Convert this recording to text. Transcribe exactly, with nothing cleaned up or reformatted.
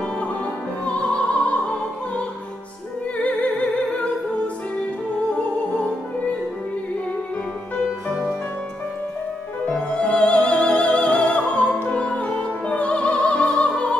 Servus et humilis.